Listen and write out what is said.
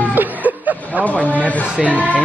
How have I never seen